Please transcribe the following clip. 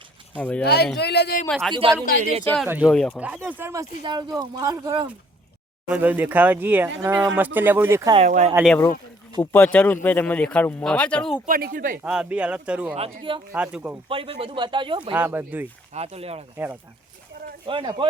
હા ભાઈ. ગાઈસ, જોઈ લેજો, એ મસ્તી ચાલુ આજુબાજુની એરિયા ચેક કાયદેસર. કરીએ. જોઈ શકો. કાયદેસર મસ્તી ચાલુ, જો માર ગરમ. બધું દેખાવા જઈએ અને મસ્ત લેબડું દેખાય. આ લેબડું ઉપર ચડું તો પછી તમને દેખાડું મસ્ત. તમારે ચડવું ઉપર, નિખિલભાઈ? હા, બે અલગ ચડું. સાચું કયો? હા, તું કહું. ઉપર ભાઈ બધું બતાવજો ભાઈ. હા, બધુંય. હા, તો લેવાડો. હેરો તાણ. ઓય નફો.